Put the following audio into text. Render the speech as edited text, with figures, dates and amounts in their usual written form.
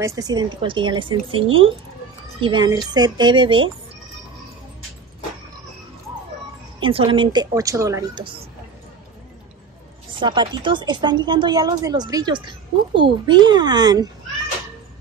Este es idéntico al que ya les enseñé. Y vean el set de bebés en solamente 8 dolaritos. Zapatitos, están llegando ya los de los brillos. Vean.